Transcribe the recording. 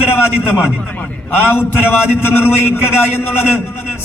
ഉത്തരവാദിത്തമാണ്. ആ ഉത്തരവാദിത്തം നിർവഹിക്കുക എന്നുള്ളത്.